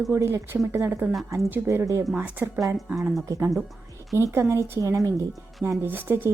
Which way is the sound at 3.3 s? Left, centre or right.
Right.